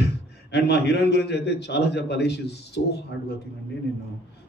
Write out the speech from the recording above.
And మా heroine గురించి అయితే చాలా చెప్పాలి. She's so hard working అండి. నేను.